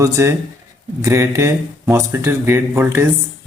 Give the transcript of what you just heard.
যে গ্রেটে মসফেটের great voltage.